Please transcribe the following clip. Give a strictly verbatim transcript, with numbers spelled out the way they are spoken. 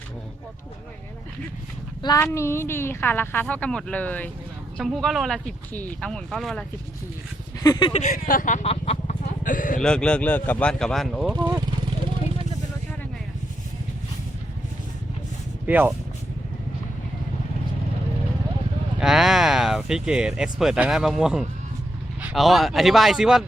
ร้านนี้ดีค่ะ ราคาเท่ากันหมดเลย ชมพู่ก็โลละสิบขีดองุ่นก็โลละสิบขีด เลิกเลิกเลิกกลับบ้านกลับบ้าน โอ้ย มันจะเป็นรสชาติยังไงอะ เปรี้ยว อ่า พี่เกด expert ทางด้านมะม่วง เอาอธิบายซิว่า